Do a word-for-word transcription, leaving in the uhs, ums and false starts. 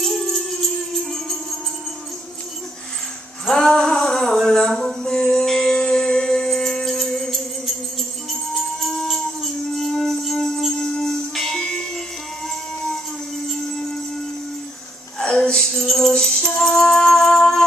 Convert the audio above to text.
העולם עומד על שלושה.